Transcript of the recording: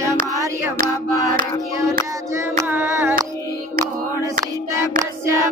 हमारी बाबा रखियो लाज मारी। कौन सी तपस्या।